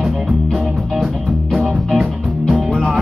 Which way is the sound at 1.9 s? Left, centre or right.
Centre.